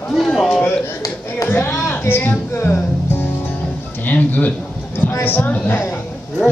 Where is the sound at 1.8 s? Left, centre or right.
Left.